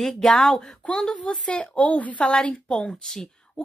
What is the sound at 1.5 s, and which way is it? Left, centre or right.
Speech, left.